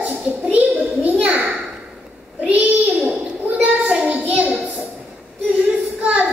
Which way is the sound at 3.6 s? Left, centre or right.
Right.